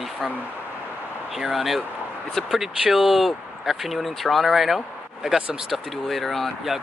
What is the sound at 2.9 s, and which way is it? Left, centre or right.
Speech, centre.